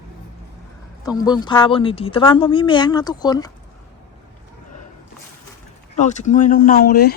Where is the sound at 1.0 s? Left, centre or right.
Centre.